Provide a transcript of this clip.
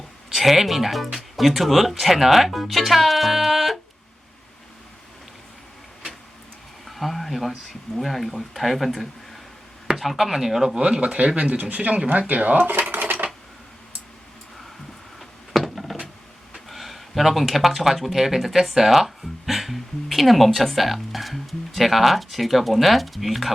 재미난 유튜브 채널 추천! 아, 이거 뭐야, 이거 대일밴드. 잠깐만요, 여러분. 이거 대일밴드 좀 수정 좀 할게요. 여러분, 개빡쳐가지고 대일밴드 뗐어요. 피는 멈췄어요. 제가 즐겨보는 유익하고